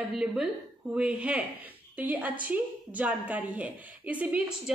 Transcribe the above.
Available हुए हैं। तो ये अच्छी जानकारी है। इसी बीच।